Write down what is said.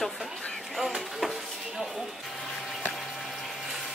Oh. Nou op.